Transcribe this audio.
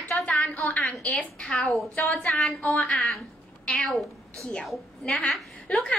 จอจานออ่าง S เทาจอจานออ่าง L เขียวนะคะลูกค้า